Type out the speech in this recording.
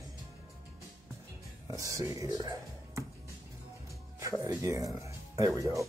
Let's see here. Try it again. There we go.